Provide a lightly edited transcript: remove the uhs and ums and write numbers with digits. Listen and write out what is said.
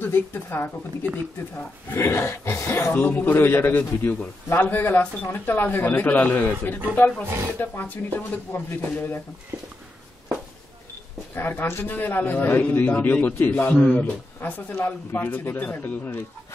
দেখতে থাক, ওদিকে দেখতে থাক। জুম করে ওই জায়গাটাকে ভিডিও কর। লাল হয়ে গেল আস্তে আস্তে, অনেকটা লাল হয়ে গেল। অনেকটা লাল হয়ে গেছে। এটা টোটাল প্রসিডিউরটা 5 মিনিটের মধ্যে কমপ্লিট হয়ে যাবে দেখো। আর কাঞ্চনজঙ্ঘা লাল হয়ে যাবে। ভাই, তুই ভিডিও করছিস? লাল হয়ে গেল। আস্তে আস্তে লাল বাড়ছে, ভিডিওটা করে দেখতে থাক। হাতটাকে ওখানে রেখে।